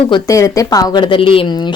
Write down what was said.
ಗೊತ್ತೇ ಇರುತ್ತೆ ಪಾವಗಡದಲ್ಲಿ.